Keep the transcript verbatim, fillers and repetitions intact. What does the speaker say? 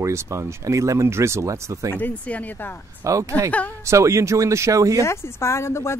Sponge? Any lemon drizzle, that's the thing. I didn't see any of that. Okay. So are you enjoying the show here? Yes, it's fine, and the weather.